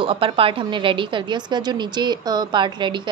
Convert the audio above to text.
तो upper part हमने ready कर दिया। उसके बाद जो नीचे पार्ट रेडी।